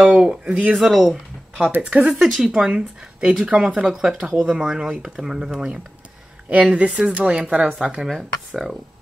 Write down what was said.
So these little poppets, because it's the cheap ones, they do come with a little clip to hold them on while you put them under the lamp. And this is the lamp that I was talking about. So.